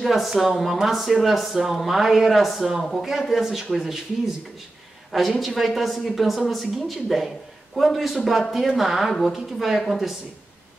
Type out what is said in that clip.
Uma maceração, uma aeração, qualquer dessas coisas físicas, a gente vai estar pensando a seguinte ideia. Quando isso bater na água, o que que vai acontecer?